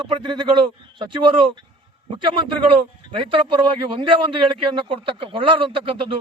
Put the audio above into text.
ಪ್ರತಿನಿಧಿಗಳು, ಸಚಿವರು, ಮುಖ್ಯಮಂತ್ರಿಗಳು ರೈತರ ಪರವಾಗಿ ಒಂದೇ ಒಂದು ಹೇಳಿಕೆಯನ್ನು ಕೊಡ್ಲಾರ್ದಂತಕ್ಕಂಥದ್ದು.